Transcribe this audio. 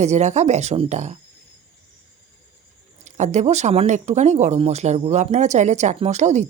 ভেজে রাখা বেসনটা। আর দেবো সামান্য একটুখানি গরম মশলার গুঁড়ো। আপনারা চাইলে চাট মশলাও দিতে।